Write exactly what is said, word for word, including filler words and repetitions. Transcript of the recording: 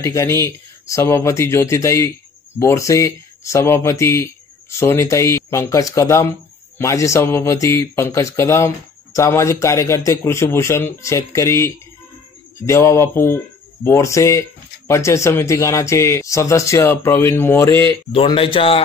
ठिकाणी सभापती ज्योतिताई बोरसे, सभापती सोनीताई पंकज कदम, माजी सभापती पंकज कदम, सामाजिक कार्यकर्ते कृषीभूषण शेतकरी देवाबापू बोरसे, पंचायत समिती गणाचे सदस्य प्रवीण मोरे, दोंडाईचा.